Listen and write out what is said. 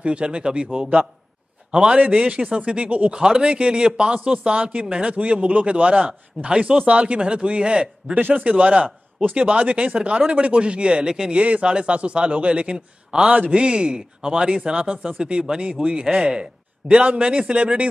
Future में कभी होगा। हमारे देश की संस्कृति को उखाड़ने के लिए 500 साल की मेहनत हुई है मुगलों के द्वारा, 250 साल की मेहनत हुई है ब्रिटिशर्स के द्वारा, उसके बाद भी कई सरकारों ने बड़ी कोशिश की है, लेकिन ये 750 साल हो गए, लेकिन आज भी हमारी सनातन संस्कृति बनी हुई है। There are many celebrities.